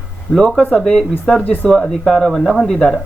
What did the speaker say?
ಲೋಕಸಭೆ ವಿಸರ್ಜಿಸುವ ಅಧಿಕಾರವನ್ನು ಹೊಂದಿದ್ದಾರೆ.